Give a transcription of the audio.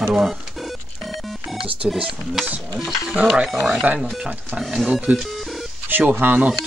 How do I... I'll just do this from this side. Alright, I'm not trying to find an angle to show how not.